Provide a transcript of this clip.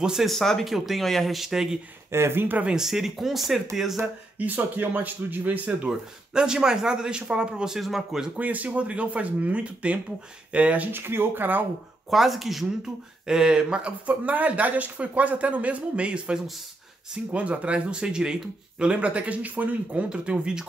Você sabe que eu tenho aí a hashtag Vim Pra Vencer e com certeza isso aqui é uma atitude de vencedor. Antes de mais nada, deixa eu falar pra vocês uma coisa. Eu conheci o Rodrigão faz muito tempo, a gente criou o canal quase que junto, na realidade acho que foi quase até no mesmo mês, faz uns 5 anos atrás, não sei direito. Eu lembro até que a gente foi no encontro, eu tenho um vídeo.